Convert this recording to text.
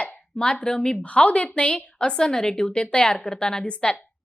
मात्र मी भाव देत नाही असं नरेटिव्ह ते तयार करताना दिसतात.